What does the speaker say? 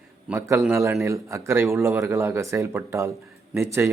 மக்கள் நலனில் அக்கறை உள்ளவர்களாக செயல்பட்டால் நிச்சயம்.